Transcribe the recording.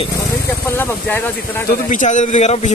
मेरी चप्पल ना भग जाए बस इतना। तो तू पीछे आ जा, तो कह रहा हूँ पीछे।